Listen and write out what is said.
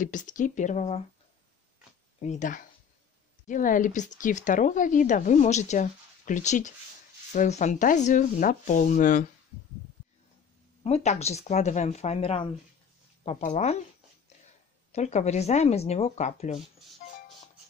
Лепестки первого вида. Делая лепестки второго вида, вы можете включить свою фантазию на полную. Мы также складываем фоамиран пополам, только вырезаем из него каплю.